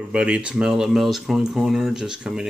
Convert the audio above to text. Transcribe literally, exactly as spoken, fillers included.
Everybody, it's Mel at Mel's Coin Corner, just coming